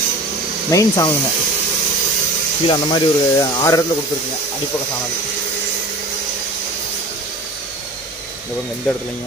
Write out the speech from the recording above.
Main சாணலுங்க கீழே அந்த மாதிரி ஒரு 6 இடத்துல கொடுத்துருக்குங்க அடிப்பக்கம் சாணல். இந்த பாருங்க, இந்த இடத்துலையும்.